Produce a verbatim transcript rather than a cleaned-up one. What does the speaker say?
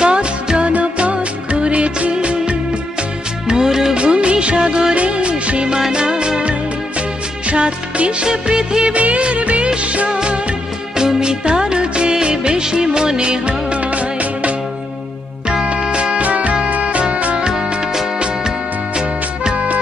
পথ জনপথ ঘুরেছি মরুভূমি সাগরের সীমানায়, সাতটি সে পৃথিবীর বিস্ময় তুমি তার চেয়ে বেশি মনে হয়।